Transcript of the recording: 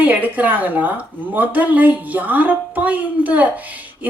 எடுக்கிறாங்கன்னா முதல்ல யாரப்பா இந்த